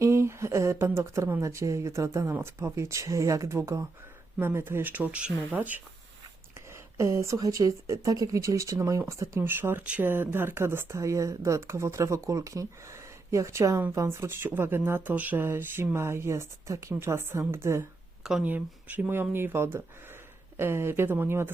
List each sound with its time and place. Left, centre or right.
0.0 s a sound: right
1.4 s speech: right
6.9 s speech: right
7.3 s speech: right
9.4 s speech: right
18.2 s a sound: centre
18.4 s speech: right